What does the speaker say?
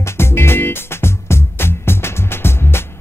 (no speech)